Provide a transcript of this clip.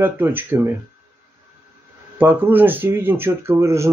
Точками. По окружности виден четко выраженный.